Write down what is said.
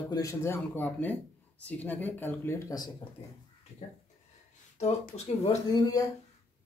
Calculation हैं उनको आपने सीखना कि कैलकुलेट कैसे करते हैं, ठीक है। तो उसकी वर्थ दी हुई है।